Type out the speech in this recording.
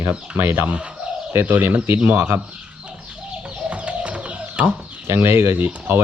ครับไม่ดำแต่ตัวนี้มันติดหม้อครับ เอ้าจังเลยก็สิเอา